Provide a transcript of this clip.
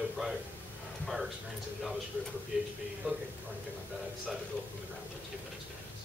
Prior experience in JavaScript or PHP or anything like that. I decided to build from the ground up to get that experience.